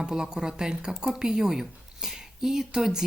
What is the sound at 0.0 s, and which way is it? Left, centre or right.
Speech, centre.